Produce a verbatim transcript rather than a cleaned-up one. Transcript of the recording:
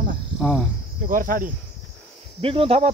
अँ। त्यो घर छाडी विक्रम थापा।